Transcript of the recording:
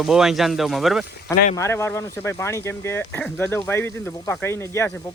બહુ અહીં જાન દઉં, બરાબર. અને મારે વારવાનું છે ભાઈ પાણી, કેમ કે ગદવ વાવી હતી ને તો પપ્પા કહીને ગયા છે.